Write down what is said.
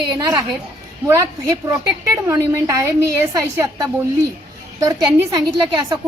येणार आहेत. मुळात हे प्रोटेक्टेड मॉन्युमेंट आहे. मी ASIशी आत्ता बोलली तर त्यांनी सांगितलं की असं.